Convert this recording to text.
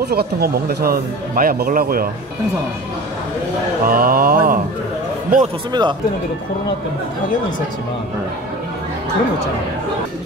소주 같은 거 먹는데 저는 많이 안 먹으려고요. 항상. 아, 뭐 좋습니다. 그때는 그래도 코로나 때문에 타격은 있었지만 그런 거 있잖아요.